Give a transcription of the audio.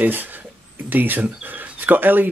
Is decent. It's got LED.